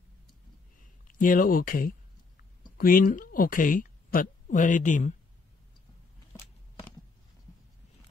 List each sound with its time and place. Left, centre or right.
1.0 s a woman's voice: left